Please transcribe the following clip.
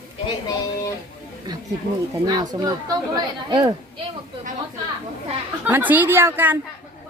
แกะแน่ อ้าวคลิปนี้กันยาวสมมติ เออ มันสีเดียวกัน